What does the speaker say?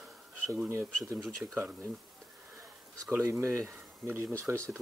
Szczególnie przy tym rzucie karnym. Z kolei my mieliśmy swoje sytuacje.